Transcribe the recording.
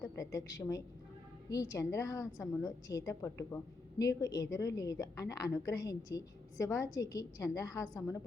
ప్రత్యక్షమై ఈ చంద్రహాసమును చేత పట్టుకో, నీకు ఎదురు లేదు అని అనుగ్రహించి శివాజీకి చంద్రహాసమును.